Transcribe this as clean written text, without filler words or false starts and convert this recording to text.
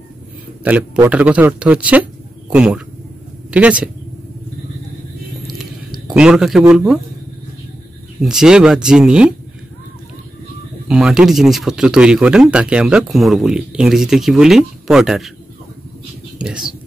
তাহলে পটার কথার অর্থ হচ্ছে কুমোর, ঠিক আছে? কুমোর কাকে বলবো? যে বা যিনি মাটির জিনিসপত্র তৈরি করেন তাকে আমরা কুমোর বলি। ইংরেজিতে কি বলি? পটার। বেশ।